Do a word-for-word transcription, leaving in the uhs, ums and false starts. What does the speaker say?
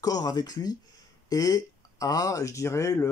Corps avec lui et à, je dirais, le